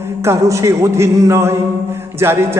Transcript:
কারো সে অধীন নয়, যারে।